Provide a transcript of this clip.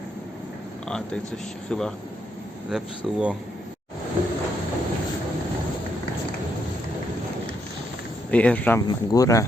A tutaj coś się chyba zepsuło. Wyjeżdżam na górę.